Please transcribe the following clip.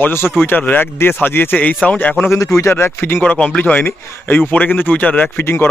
অজস্র Twitter rack দিয়ে সাজিয়েছে এই সাউন্ড। এখনও কিন্তু Twitter rack fitting করা কমপ্লিট হয়নি, এই উপরে কিন্তু Twitter rack fitting করা।